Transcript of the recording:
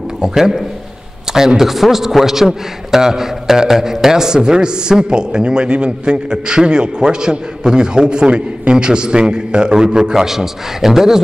Okay? And the first question asks a very simple, and you might even think a trivial question, but with hopefully interesting repercussions. And that is